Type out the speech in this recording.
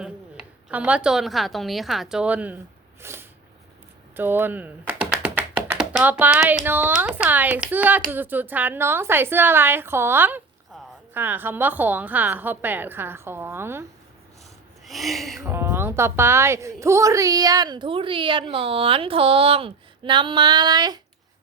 คำว่าจนค่ะ ตรงนี้ค่ะ จน จน ต่อไปน้องใส่เสื้อจุดๆๆฉันน้องใส่เสื้ออะไรของ ของ ค่ะคำว่าของค่ะ ข้อ8ค่ะ ของ ของต่อไป ทุเรียน ทุเรียนหมอนทองนำมาอะไร